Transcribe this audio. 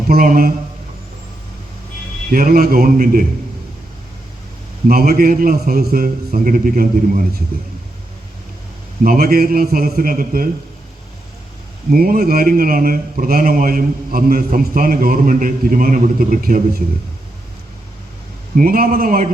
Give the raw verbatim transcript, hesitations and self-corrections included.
അപ്പോഴാണ് കേരള ഗവൺമെൻറ് നവകേരള സദസ്സ് സംഘടിപ്പിക്കാൻ തീരുമാനിച്ചത്. നവകേരള സദസ്സിനകത്ത് മൂന്ന് കാര്യങ്ങളാണ് പ്രധാനമായും അന്ന് സംസ്ഥാന ഗവൺമെൻറ് തീരുമാനമെടുത്ത് പ്രഖ്യാപിച്ചത്. മൂന്നാമതായിട്ടുള്ള.